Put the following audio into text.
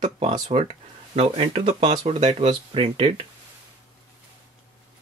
The password. Now enter the password that was printed.